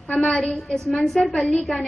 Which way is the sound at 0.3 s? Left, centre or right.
Centre.